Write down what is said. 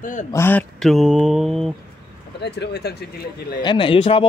Aduh. Katanya jeruk wedang sing cilik-cilik. Enek ya wis.